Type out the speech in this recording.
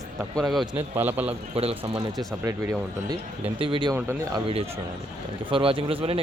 తక్కువగా వచ్చినాయి. పాలపల్ల కోడలకు సంబంధించి సపరేట్ వీడియో ఉంటుంది, లెంత్ వీడియో ఉంటుంది, ఆ వీడియో చూడండి. Thank you for watching friends. మరి.